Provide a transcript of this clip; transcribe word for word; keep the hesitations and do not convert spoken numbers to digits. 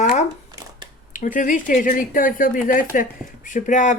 Oczywiście, jeżeli ktoś sobie zechce przyprawy,